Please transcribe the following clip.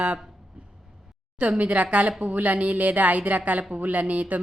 9 రకాల పువ్వులని లేదా 5 రకాల పువ్వులని,